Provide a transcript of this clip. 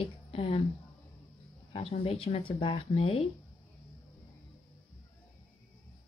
Ik ga zo een beetje met de baard mee.